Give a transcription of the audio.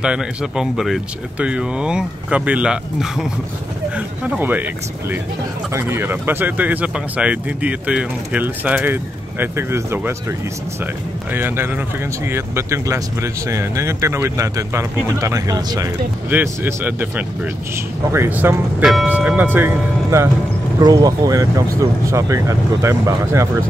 Tayo ng isa pang bridge. Ito yung kabila ng... Paano ko ba i-explain? Ang hirap. Basta ito yung isa pang side. Hindi ito yung hillside. I think this is the west or east side. Ayan, I don't know if you can see it, but yung glass bridge na yan, yan yung tinawid natin para pumunta ng hillside. This is a different bridge. Okay, some tips. I'm not saying na pro ako when it comes to shopping at Gotemba kasi nga first